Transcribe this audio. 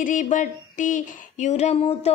బట్టి యురముతో.